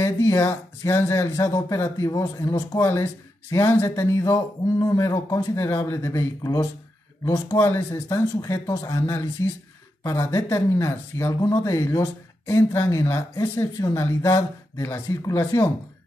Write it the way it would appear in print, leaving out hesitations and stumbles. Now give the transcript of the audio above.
Día se han realizado operativos en los cuales se han detenido un número considerable de vehículos, los cuales están sujetos a análisis para determinar si alguno de ellos entran en la excepcionalidad de la circulación.